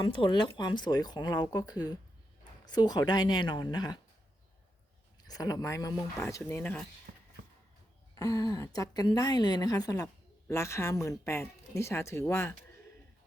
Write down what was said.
ทนและความสวยของเราก็คือ สู้เขาได้แน่นอนนะคะ สำหรับไม้มะม่วงป่าชุดนี้นะคะ จัดกันได้เลยนะคะสำหรับราคา18,000นิชาถือว่า